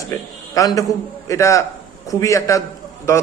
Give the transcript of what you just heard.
আসবে, কারণ এটা খুবই একটা।